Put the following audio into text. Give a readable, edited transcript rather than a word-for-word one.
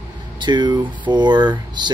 2, 4, 6.